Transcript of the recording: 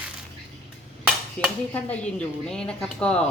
เสียงที่ท่านได้ยินอยู่นี้นะครับ ก็